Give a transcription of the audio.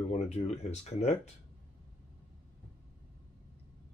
We want to do is connect.